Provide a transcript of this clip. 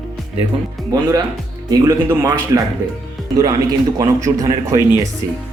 দেখুন বন্ধুরা, এগুলো কিন্তু মাস্ট লাগবে। বন্ধুরা, আমি কিন্তু কনকচূড় ধানের খই নিয়ে এসেছি।